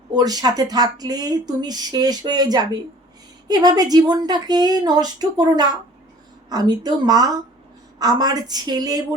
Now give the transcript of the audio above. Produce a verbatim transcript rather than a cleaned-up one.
ওর সাথে থাকলে তুমি শেষ হয়ে যাবে। এভাবে জীবনটাকে নষ্ট করো না। আমি তো মা, আমার ছেলে।